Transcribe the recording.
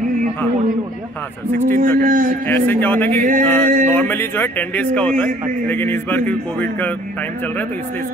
हाँ सर, 16 तक है। ऐसे क्या होता है कि नॉर्मली जो है 10 डेज का होता है, लेकिन इस बार क्योंकि कोविड का टाइम चल रहा है तो इसलिए।